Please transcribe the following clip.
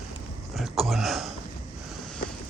Прикольно.